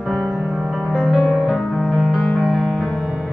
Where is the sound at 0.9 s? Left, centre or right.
Centre.